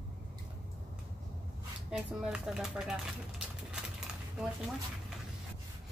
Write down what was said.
And some other stuff I forgot. You want some more?